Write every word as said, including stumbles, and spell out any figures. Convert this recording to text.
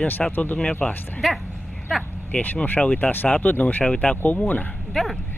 Din satul dumneavoastră. Da, da. Deci nu și-a uitat satul, nu și-a uitat comuna. Da.